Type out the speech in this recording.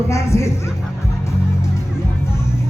นั่นสิ